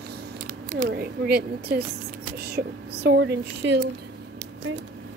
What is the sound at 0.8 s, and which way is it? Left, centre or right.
Speech, right.